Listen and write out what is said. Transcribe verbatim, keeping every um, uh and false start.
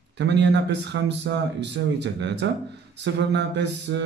ثمانية ناقص خمسة يساوي ثلاثة، صفر ناقص.